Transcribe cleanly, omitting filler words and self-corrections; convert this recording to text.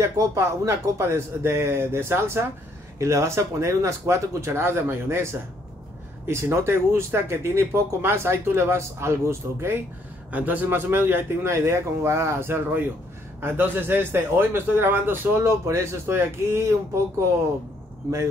Copa, una copa de salsa y le vas a poner unas 4 cucharadas de mayonesa. Y si no te gusta que tiene poco más, ahí tú le vas al gusto, ¿ok? Entonces más o menos ya tengo una idea cómo va a ser el rollo. Entonces hoy me estoy grabando solo, por eso estoy aquí un poco medio.